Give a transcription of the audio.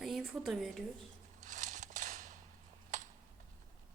Info da veriyoruz.